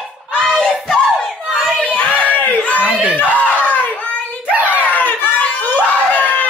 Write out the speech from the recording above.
Are you 7? Are you 8? Are you 9? Are you 10? 11?